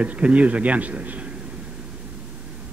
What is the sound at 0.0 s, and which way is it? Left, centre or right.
Speech, right.